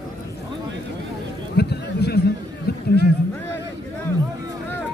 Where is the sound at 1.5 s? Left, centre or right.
Left.